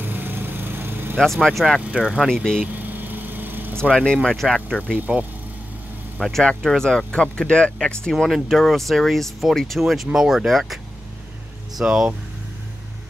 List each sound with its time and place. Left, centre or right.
0.0 s vehicle: right
1.2 s speech: centre
1.8 s speech: centre
2.2 s speech: centre
2.6 s vehicle: right
3.9 s speech: centre
4.2 s speech: centre
4.9 s speech: right
6.1 s speech: centre
8.1 s speech: centre